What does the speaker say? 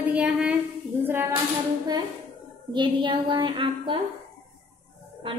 दिया है, दूसरा रा का रूप है, ये दिया हुआ है आपका। और।